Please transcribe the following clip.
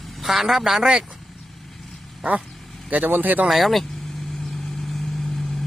ผ่านครับด่านแรก เอาแกจะวนเทตรงไหนครับนี่